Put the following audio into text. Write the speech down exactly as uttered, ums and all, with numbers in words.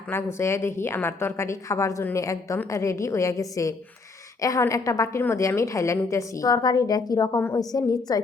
ঢাকনা গুছাইয়া দেখি আমার তরকারি খাবার জন্য একদম রেডি হয়ে গেছে। এখন একটা বাটির মধ্যে আমি ঢাইলা নিতেছি। তরকারিটা কীরকম হয়েছে নিশ্চয়।